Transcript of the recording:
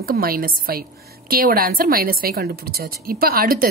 -5. கேவோட answer -5 கண்டுபிடிச்சாச்சு. இப்போ அடுத்தது.